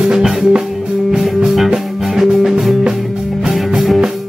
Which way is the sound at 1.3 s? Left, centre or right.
Centre.